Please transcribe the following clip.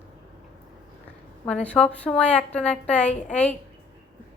মানে সব সময় একটা না একটা এই।